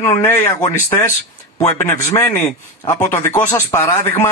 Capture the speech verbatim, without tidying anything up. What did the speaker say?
Νέοι αγωνιστές που εμπνευσμένοι από το δικό σας παράδειγμα.